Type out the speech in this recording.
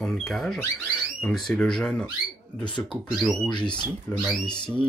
Fond de cage. Donc c'est le jeune de ce couple de rouge ici, le mâle ici.